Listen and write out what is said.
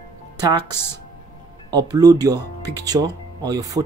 Tax, upload your picture or your photo.